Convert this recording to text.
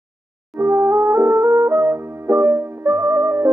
(no speech)